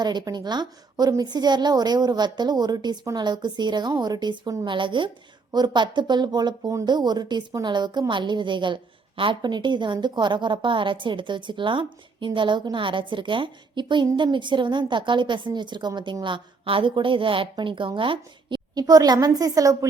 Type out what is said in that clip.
Ready பண்ணிக்கலாம். ஒரு mixie ஜாரில் ஒரே ஒரு வத்தல், 1 டீஸ்பூன் அளவுக்கு சீரகம், 1 டீஸ்பூன் மிளகு, ஒரு 10 பல் போல் பூண்டு, 1 டீஸ்பூன் அளவுக்கு மல்லி விதைகள் ஆட் பண்ணிவிட்டு இதை வந்து கொர கொரப்பாக அரைச்சி எடுத்து வச்சுக்கலாம். இந்த அளவுக்கு நான் அரைச்சிருக்கேன். இப்போ இந்த மிக்சரை வந்து அந்த தக்காளி பிசைஞ்சு வச்சுருக்கோம் பார்த்தீங்களா, அது கூட இதை ஆட் பண்ணிக்கோங்க. இப்போ ஒரு லெமன் சைஸ் அளவு புளி.